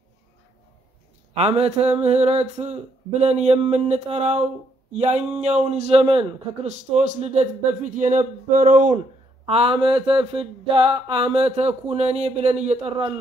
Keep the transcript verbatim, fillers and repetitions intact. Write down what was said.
ዓመተ ምሕረት ብለን የምንጠራው ያኛውን ዘመን ከክርስቶስ ልደት በፊት የነበረውን ዓመተ ፍዳ፣ ዓመተ ኩነኔ ብለን እየጠራን።